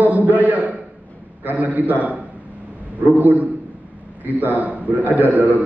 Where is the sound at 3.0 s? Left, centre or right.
Right.